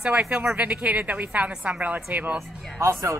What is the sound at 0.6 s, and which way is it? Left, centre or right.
A woman's voice, right.